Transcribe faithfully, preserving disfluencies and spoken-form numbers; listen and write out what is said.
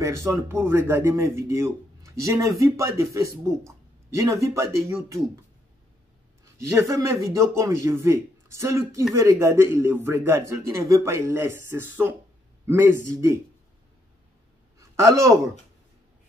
Personnes pour regarder mes vidéos. Je ne vis pas de Facebook. Je ne vis pas de YouTube. Je fais mes vidéos comme je veux. Celui qui veut regarder, il les regarde. Celui qui ne veut pas, il laisse. Ce sont mes idées. Alors,